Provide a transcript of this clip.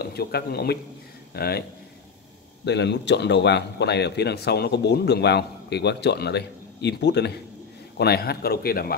Cho các ngõ mic. Đấy. Đây là nút chọn đầu vào. Con này ở phía đằng sau nó có 4 đường vào thì các bác chọn ở đây, input đây này. Con này hát karaoke đảm bảo.